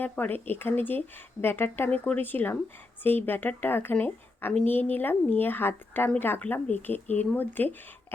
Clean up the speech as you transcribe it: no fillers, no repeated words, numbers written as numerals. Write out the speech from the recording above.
পরে এখানে যে ব্যাটারটা আমি করেছিলাম সেই ব্যাটারটা এখানে আমি নিয়ে নিলাম। নিয়ে হাতটা আমি রাখলাম, রেখে এর মধ্যে।